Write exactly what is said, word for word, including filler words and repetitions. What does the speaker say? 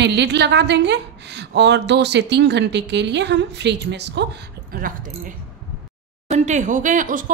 Lid लगा देंगे और दो से तीन घंटे के लिए हम फ्रिज में इसको रख देंगे। घंटे हो गए, उसको।